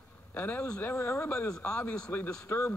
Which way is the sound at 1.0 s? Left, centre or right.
Left.